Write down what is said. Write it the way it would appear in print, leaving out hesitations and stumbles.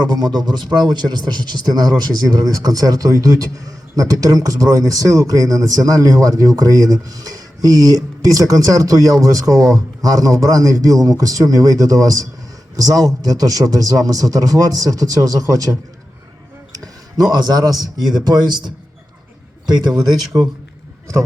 Робимо добру справу через те, що частина грошей, зібраних з концерту, йдуть на підтримку Збройних сил України, Національної гвардії України. І після концерту я обов'язково гарно вбраний в білому костюмі вийду до вас в зал для того, щоб з вами сфотографуватися, хто цього захоче. Ну, а зараз їде поїзд. Пийте водичку. Хто